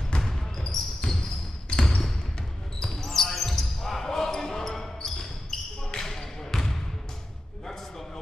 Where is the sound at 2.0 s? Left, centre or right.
Centre.